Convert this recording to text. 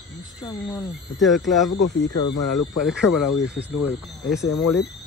I'm strong, man. I tell Clive go for your crab, man. I look for the crab and I wait for snow. You say him hold it?